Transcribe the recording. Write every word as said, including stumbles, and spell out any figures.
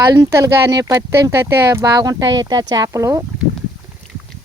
అలుంతలు కానీ పత్తెంకైతే బాగుంటాయి అయితే ఆ చేపలు.